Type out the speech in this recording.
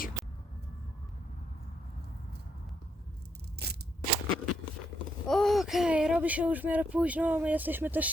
Okej, robi się już w miarę późno, my jesteśmy też.